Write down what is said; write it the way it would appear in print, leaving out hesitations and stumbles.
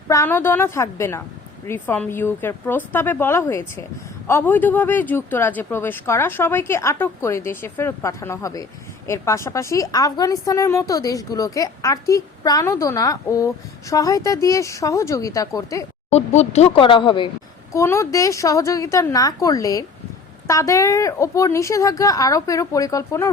প্রণোদনা থাকবে না। রিফর্ম ইউকের প্রস্তাবে বলা হয়েছে, অবৈধভাবে যুক্তরাজ্যে প্রবেশ করা সবাইকে আটক করে দেশে ফেরত পাঠানো হবে। এর পাশাপাশি আফগানিস্তানের মতো দেশগুলোকে আর্থিক প্রণোদনা ও সহায়তা দিয়ে সহযোগিতা করতে উদ্বুদ্ধ করা হবে। কোনো দেশ সহযোগিতা না করলে তাদের ওপর নিষেধাজ্ঞা আরোপেরও পরিকল্পনা।